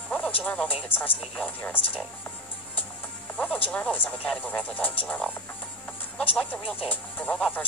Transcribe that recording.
Robo Guillermo made its first media appearance today. Robo Guillermo is a mechanical replica of Guillermo. Much like the real thing, the robot version.